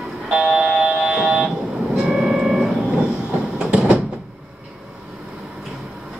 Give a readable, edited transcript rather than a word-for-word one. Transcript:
(no speech)